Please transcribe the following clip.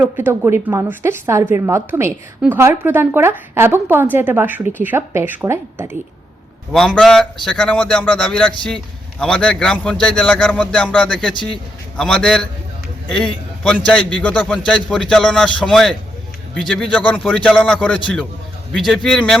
প্রকৃত গরিব মানুষদের সার্ভের মাধ্যমে ঘর প্রদান করা এবং পঞ্চায়েতের বাৎসরিক হিসাব পেশ করা ইত্যাদি। এবং আমরা সেখানের মধ্যে আমরা দাবি রাখছি, আমাদের গ্রাম পঞ্চায়েত এলাকার মধ্যে আমরা দেখেছি আমাদের এই পঞ্চায়েত বিগত পঞ্চায়েত পরিচালনার সময়ে বিজেপি যখন পরিচালনা করেছিল, বিজেপির।